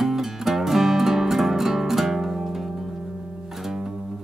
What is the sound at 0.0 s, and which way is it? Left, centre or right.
Music, centre.